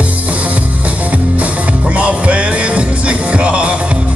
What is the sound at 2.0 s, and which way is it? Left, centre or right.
Music, right.